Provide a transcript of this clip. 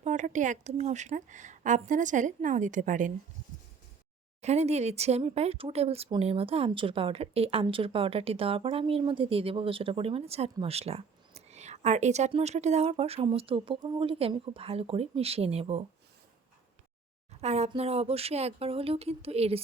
পাউডারটি একদমই অপশনাল, আপনারা চাইলে নাও দিতে পারেন। এখানে দিয়ে দিচ্ছি আমি প্রায় 2 টেবিল স্পুনের মতো আমচুর পাউডার। এই আমচুর পাউডারটি দেওয়ার পর আমি এর মধ্যে দিয়ে দেবো কিছুটা পরিমাণে চাট মশলা। আর এই চাট মশলাটি দেওয়ার পর সমস্ত উপকরণগুলিকে আমি খুব ভালো করে মিশিয়ে নেব। আর আপনারা অবশ্যই একবার হলেও কিন্তু এই